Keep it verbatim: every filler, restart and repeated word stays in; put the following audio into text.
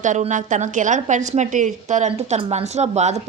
నాకు తనకి ఎలాంటి పనిష్మెంట్ ఇస్తారంటూ తన మనసులో బాధ.